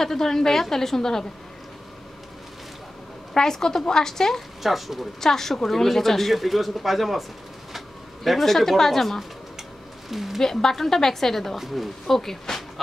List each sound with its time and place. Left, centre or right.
0.0 s a woman's voice: centre
3.3 s a woman's voice: centre
4.6 s speech: centre
5.2 s speech: centre
10.0 s speech: centre
10.4 s a woman's voice: centre
11.5 s speech: centre